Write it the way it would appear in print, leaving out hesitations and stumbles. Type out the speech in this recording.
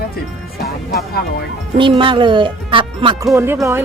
53/500ครับ นิ่มมากเลยอ่ะหมักโคลนเรียบร้อย